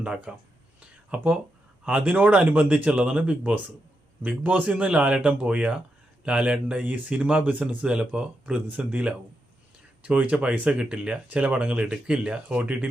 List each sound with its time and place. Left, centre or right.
0.0 s speech: right
1.1 s speech: right
4.2 s speech: right
6.8 s speech: right
7.1 s speech: right
7.9 s speech: right
10.7 s speech: right